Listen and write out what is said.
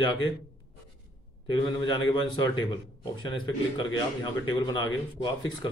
जाके टेबल मेनू में जाने के बाद insert table option है, इस पर क्लिक करके आप यहाँ पे टेबल बना के उसको आप फिक्स कर।